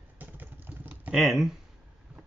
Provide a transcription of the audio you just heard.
N.